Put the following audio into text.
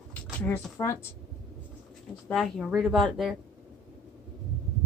So here's the front. Here's the back. You can read about it there.